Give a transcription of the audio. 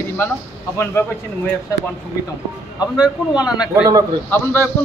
Mano, aboni bagwi chini mayor saheb uansugwi tongo. Aboni bagwi kunu uanana kwrwi. Uanana kwrwi. Aboni bagwi kunu.